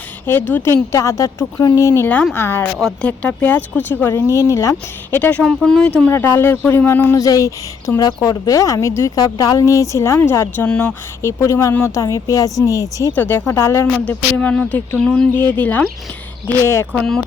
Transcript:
এই 2-3টা আদার টুকরো নিয়ে নিলাম আর অর্ধেকটা পেঁয়াজ কুচি করে নিয়ে নিলাম। এটা সম্পূর্ণই তোমরা ডালের পরিমাণ অনুযায়ী তোমরা করবে। আমি 2 কাপ ডাল নিয়েছিলাম, যার জন্য এই পরিমাণ মতো আমি পেঁয়াজ নিয়েছি। তো দেখো ডালের মধ্যে পরিমাণ মতো একটু নুন দিয়ে দিলাম। দিয়ে এখন।